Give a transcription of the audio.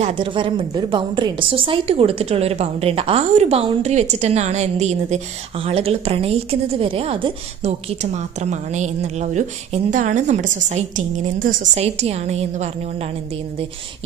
അതിർവരമ്പുണ്ട്, ഒരു ബൗണ്ടറി ഉണ്ട്, സൊസൈറ്റി കൊടുത്തിട്ടുള്ള ഒരു ബൗണ്ടറി ഉണ്ട്. ആ ഒരു ബൗണ്ടറി വെച്ചിട്ട് തന്നെയാണ് എന്ത് ചെയ്യുന്നത്, ആളുകൾ പ്രണയിക്കുന്നത് വരെ അത് നോക്കിയിട്ട് മാത്രമാണ് എന്നുള്ള ഒരു എന്താണ് നമ്മുടെ സൊസൈറ്റി, ഇങ്ങനെ എന്ത് സൊസൈറ്റിയാണ് എന്ന് പറഞ്ഞുകൊണ്ടാണ് എന്ത് ചെയ്യുന്നത്.